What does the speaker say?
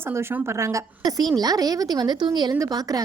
சந்தோஷமும் படுறாங்க. இந்த சீன்ல ரேவதி வந்து தூங்கி எழுந்து பாக்குறாங்க.